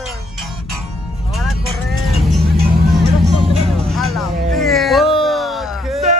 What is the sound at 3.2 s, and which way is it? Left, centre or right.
Music, centre.